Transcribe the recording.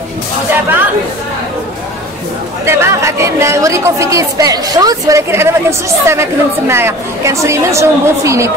دابا غادي نوريكم فين كيتباع الحوت، ولكن أنا ما كنشريش السمك من تمايا، كنشري من جومبو فينيك.